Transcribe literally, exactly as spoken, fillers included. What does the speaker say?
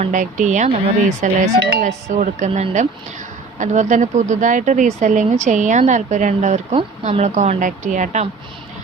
Contact ചെയ്യാം. നമ്മൾ റീസെല്ലേഴ്സിന് less കൊടുക്കുന്നുണ്ട്. അതുപോലെ തന്നെ പുതുതായിട്ട് റീസെല്ലിങ് ചെയ്യാൻ താല്പര്യമുള്ളവർക്കും നമ്മൾ കോൺടാക്റ്റ് ചെയ്യാം കേട്ടോ.